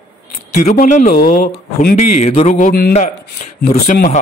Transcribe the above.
తిరుమలలో హుండీ ఎదురుగుండా నృసింహ